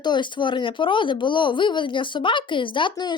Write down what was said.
Метою створення породи було виведення собаки, здатної.